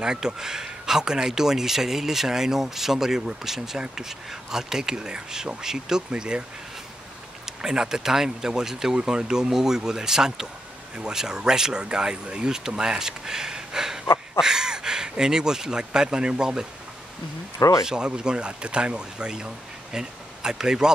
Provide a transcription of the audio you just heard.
Actor. How can I do? And he said, hey, listen, I know somebody who represents actors. I'll take you there. So she took me there. And at the time, they were going to do a movie with El Santo. It was a wrestler guy who used the mask. And it was like Batman and Robin. Really? So I was going to, at the time I was very young, and I played Robin.